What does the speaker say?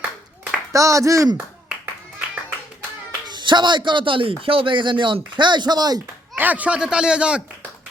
তাজিম। সবাই করতালি, সেও পেয়ে গেছে নিয়ন। সেই সবাই একসাথে তালিয়ে যাক।